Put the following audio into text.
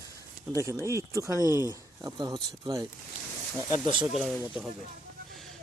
দেখেন এই একটুখানি আপনার হচ্ছে প্রায় 1-150 গ্রামের মতো হবে।